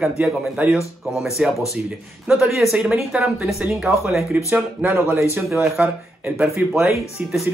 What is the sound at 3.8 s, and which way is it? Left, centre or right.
Speech, centre.